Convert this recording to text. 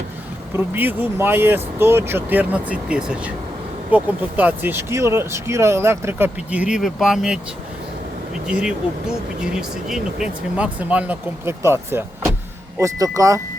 Пробігу має 114 тисяч. По комплектації шкіра, електрика, підігріви, пам'ять, підігрів обдув, підігрів сидінь, ну, в принципі, максимальна комплектація. Ось така.